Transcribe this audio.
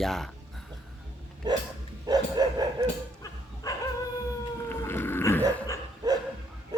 หญ้า